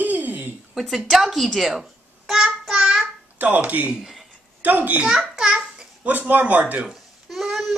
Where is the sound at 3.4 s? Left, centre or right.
Right.